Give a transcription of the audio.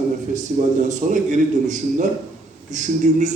Festivalden sonra geri dönüşümler düşündüğümüz.